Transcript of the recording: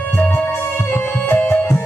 (no speech)